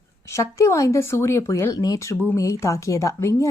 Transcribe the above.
சக்தி வாய்ந்த சூரிய புயல் நேற்று பூமியை தாக்கியதா?